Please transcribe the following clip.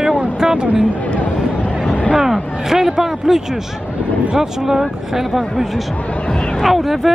Jongen, kan toch niet? Nou, gele parapluutjes. Is dat zo leuk? Gele parapluutjes. Oh, daar hebben we.